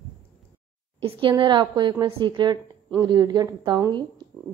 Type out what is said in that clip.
इसके अंदर आपको एक मैं सीक्रेट इंग्रेडिएंट बताऊंगी।